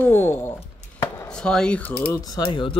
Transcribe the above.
拆盒，拆盒，这。